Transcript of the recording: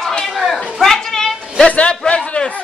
President. That's our president.